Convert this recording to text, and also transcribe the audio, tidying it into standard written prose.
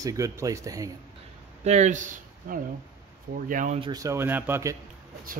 It's a good place to hang it. There's, I don't know, 4 gallons or so in that bucket. So